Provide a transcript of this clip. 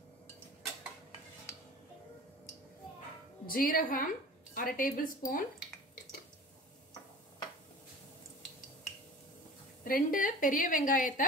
ஜீரகம் அரை table spoon, 2 பெரிய வெங்காயத்தை